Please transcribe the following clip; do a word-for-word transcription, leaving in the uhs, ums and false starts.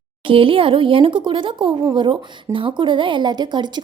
கேலியாரும் எனக்கு கூட தான் கோபம் வரும், நான் கூட தான் எல்லாத்தையும் கடிச்சு.